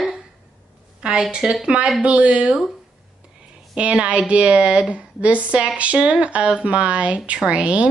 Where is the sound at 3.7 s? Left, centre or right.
Right.